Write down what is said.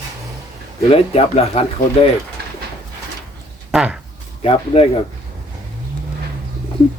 ก็เลยจับรหัสเขาได้ อ่ะ จับได้ก็